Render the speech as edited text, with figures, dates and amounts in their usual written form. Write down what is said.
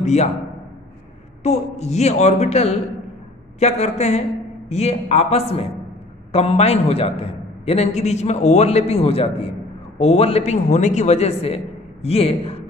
दिया तो ये ऑर्बिटल क्या करते हैं, ये आपस में कंबाइन हो जाते हैं, यानी इनके बीच में ओवरलैपिंग हो जाती है। ओवरलैपिंग होने की वजह से ये